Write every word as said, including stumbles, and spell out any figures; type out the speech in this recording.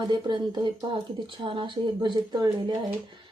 मध्येपर्यंत हे पहा किती छान असे हे भजे तळलेले आहेत.